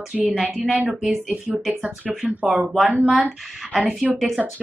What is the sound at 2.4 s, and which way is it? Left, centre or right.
Speech, centre.